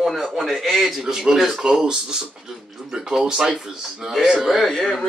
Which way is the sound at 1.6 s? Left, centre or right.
Centre.